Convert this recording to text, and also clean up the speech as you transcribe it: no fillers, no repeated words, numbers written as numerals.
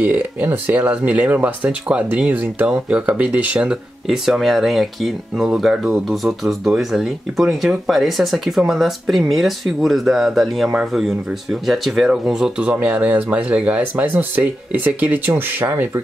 Eu não sei, elas me lembram bastante quadrinhos, então eu acabei deixando esse Homem-Aranha aqui no lugar dos outros dois ali. E por incrível que pareça, essa aqui foi uma das primeiras figuras da linha Marvel Universe, viu? Já tiveram alguns outros Homem-Aranhas mais legais, mas não sei. Esse aqui ele tinha um charme, porque